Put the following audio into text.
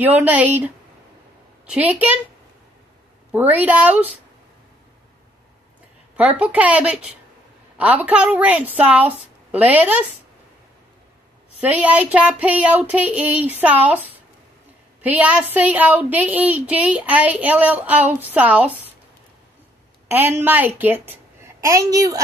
You'll need chicken, burritos, purple cabbage, avocado ranch sauce, lettuce, Chipotle sauce, Pico de Gallo sauce, and make it. And you